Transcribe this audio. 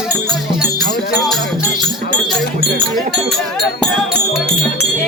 அவர் செய்ய மாட்டார். அவர் செய்ய மாட்டார்.